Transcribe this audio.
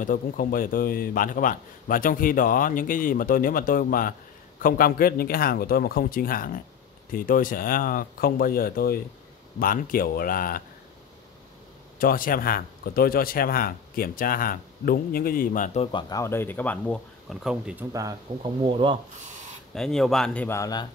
Tôi cũng không bao giờ tôi bán cho các bạn. Và trong khi đó những cái gì mà tôi, nếu mà tôi mà không cam kết những cái hàng của tôi mà không chính hãng ấy, thì tôi sẽ không bao giờ tôi bán kiểu là cho xem hàng của tôi, cho xem hàng, kiểm tra hàng đúng những cái gì mà tôi quảng cáo ở đây thì các bạn mua, còn không thì chúng ta cũng không mua, đúng không? Đấy, nhiều bạn thì bảo là.